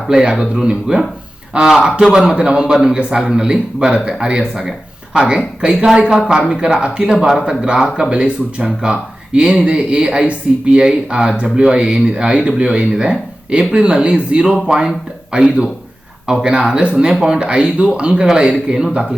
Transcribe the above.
Apply ಆಗಿದ್ರು ನಿಮ್ಗೆ October ಮತ್ತೆ ನವೆಂಬರ್ ನಿಮಗೆ ಸ್ಯಾಲರಿನಲ್ಲಿ ಬರುತ್ತೆ ಅರಿಯರ್ಸ್ ಆಗಿ. ಹಾಗೆ ಕೈಗಾರಿಕಾ ಕಾರ್ಮಿಕರ ಅಖಿಲ ಭಾರತ ಗ್ರಾಹಕ ಬೆಲೆ ಸೂಚ್ಯಂಕ ಏನಿದೆ, AICPI WI ಏನಿದೆ, IW ಏನಿದೆ, ಏಪ್ರಿಲ್ನಲ್ಲಿ 0.5, ಓಕೆನಾ? ಅಂದ್ರೆ 0.5 ಅಂಕಗಳ ಏರಿಕೆಯನ್ನು.